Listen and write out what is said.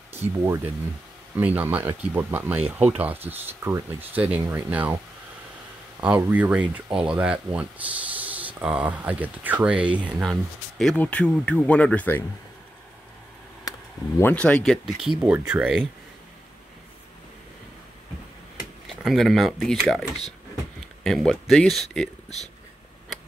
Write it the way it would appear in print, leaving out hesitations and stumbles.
Keyboard and, I mean, not my keyboard, but my HOTAS is currently sitting right now. I'll rearrange all of that once I get the tray and I'm able to do one other thing. Once I get the keyboard tray, I'm going to mount these guys. And what this is,